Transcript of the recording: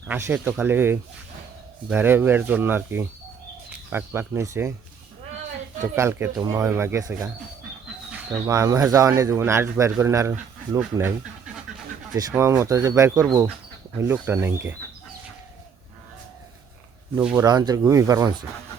আসে তো খালি বেড়ে বের জন্য আর কি পাক পাক নিছে। তো কালকে তো মা গেছে গা, তো মা যাওয়া নেই যেমন আজ বের করে আর লোক নাই, যে সময় মতো যে বের করবো ওই লোকটা নাই কে। নুপুর অঞ্চল ঘুমিয়ে পারবানছে।